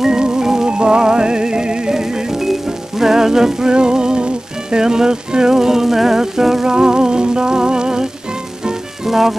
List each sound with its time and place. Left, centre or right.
0.0 s music: right
0.7 s music: right
2.0 s music: centre
6.7 s music: right
9.0 s speech: centre